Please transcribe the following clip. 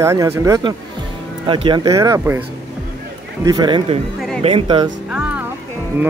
Años haciendo esto. Aquí antes era pues diferente. Ventas. Ah, ok.